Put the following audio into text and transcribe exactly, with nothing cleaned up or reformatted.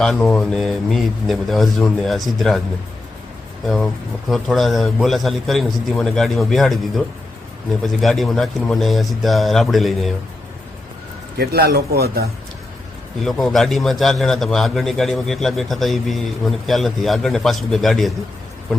કાનો ને મીત ને બધા, અર્જુન ને આ સિદ્ધરાજ ને અ, થોડા બોલાચાલી કરીને સીધી મને ગાડીમાં બેહાડી દીધો ને પછી ગાડીમાં નાખીને મને અહીંયા સીધા રાબડે લઈને આવ્યો. કેટલા લોકો હતા? એ લોકો ગાડીમાં ચાર જણા હતા, પણ આગળની ગાડીમાં કેટલા બેઠા હતા એ બી મને ખ્યાલ નથી. આગળ ને પાછળ બે ગાડી હતી પણ.